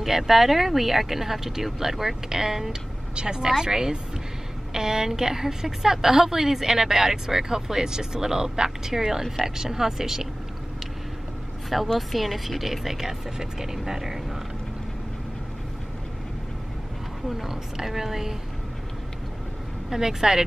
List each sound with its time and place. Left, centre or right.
0.0 s a woman's voice: centre
11.9 s a woman's voice: centre
17.4 s a woman's voice: centre
19.9 s a woman's voice: centre